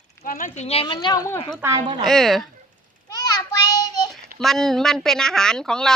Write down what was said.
ก่อนมันสิใหญ่มันเหย้ามือสูตายเบิดอ่ะ เออ มันเป็นอาหารของเรา